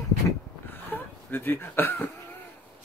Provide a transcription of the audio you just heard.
Did you?